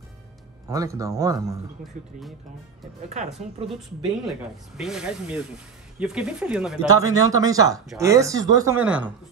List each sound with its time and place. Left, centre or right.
0.7 s speech: centre
3.1 s speech: centre
4.3 s speech: centre